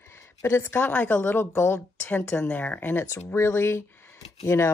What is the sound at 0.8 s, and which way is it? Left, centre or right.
Speech, left.